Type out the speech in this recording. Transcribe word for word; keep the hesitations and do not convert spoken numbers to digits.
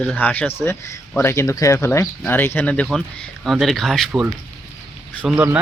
হাঁস আছে, ওরা কিন্তু খেয়ে ফেলায়। আর এখানে দেখুন আমাদের ঘাস ফুল, সুন্দর না?